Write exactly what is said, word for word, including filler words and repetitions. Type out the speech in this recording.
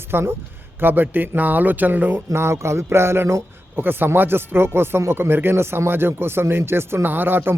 చేస్తాను. కాబట్టి నా ఆలోచనలు, నా యొక్క అభిప్రాయాలను ఒక సమాజ స్పృహ కోసం, ఒక మెరుగైన సమాజం కోసం నేను చేస్తున్న ఆరాటం.